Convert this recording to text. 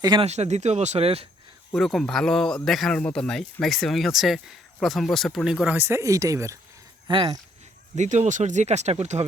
এখানে আসলে দ্বিতীয় বছরের ওরকম ভালো দেখানোর মতো নাই, ম্যাক্সিমামই হচ্ছে প্রথম বছর প্রুনিং করা হয়েছে এই টাইপের। হ্যাঁ, দ্বিতীয় বছর যে কাজটা করতে হবে।